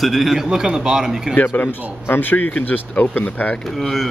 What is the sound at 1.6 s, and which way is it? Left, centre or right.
Speech, left.